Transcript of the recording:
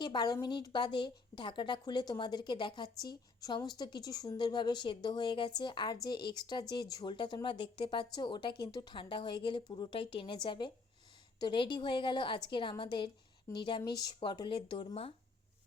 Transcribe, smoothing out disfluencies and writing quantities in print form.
12 minute বাদে ঢাকাটা খুলে তোমাদেরকে দেখাচ্ছি, সমস্ত কিছু সুন্দরভাবে সেদ্ধ হয়ে গেছে। আর যে এক্সট্রা যে ঝোলটা তোমরা দেখতে পাচ্ছ ওটা কিন্তু ঠান্ডা হয়ে গেলে পুরোটাই টেনে যাবে। তো রেডি হয়ে গেল আজকের আমাদের নিরামিষ পটলের দোরমা।